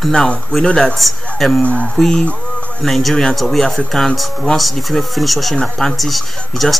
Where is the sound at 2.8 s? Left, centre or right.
Centre.